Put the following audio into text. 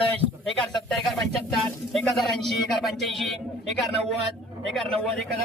1070, 1075, 1080, 1085, 1090, 1090, 1000.